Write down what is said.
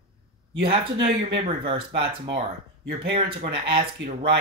You have to know your memory verse by tomorrow. Your parents are going to ask you to write.